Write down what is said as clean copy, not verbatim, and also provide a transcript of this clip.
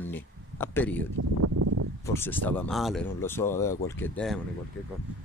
A periodi. Forse stava male, non lo so, aveva qualche demone, qualche cosa.